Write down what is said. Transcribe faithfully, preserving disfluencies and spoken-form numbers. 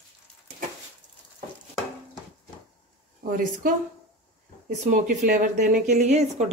और इसको smoky flavour देने के लिए इसको।